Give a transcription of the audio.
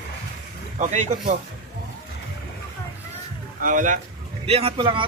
Okay, ikot mo. Ah, wala. Di, angat mo lang.